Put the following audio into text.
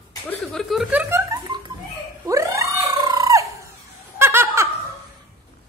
ఉరుకు ఉరుకు ఉరుకు ఉరుకు.